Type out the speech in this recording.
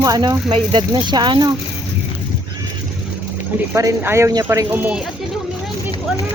Ano, may edad na siya, ano. Hindi pa rin, ayaw niya pa rin umuwi. Ate Lumi, hindi ko alam.